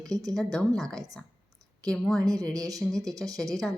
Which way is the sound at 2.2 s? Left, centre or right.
Right.